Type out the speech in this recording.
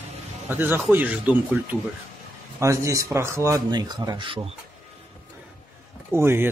А ты заходишь в Дом культуры, а здесь прохладно и хорошо. Ой,